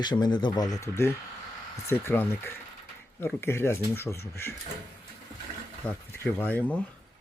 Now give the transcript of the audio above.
Ще ми не давали туди цей краник. Руки грязні, ну що зробиш? Так, відкриваємо.